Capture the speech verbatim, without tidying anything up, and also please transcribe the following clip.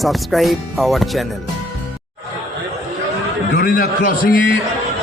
Subscribe our channel. Dorina ক্রসিংয়ে।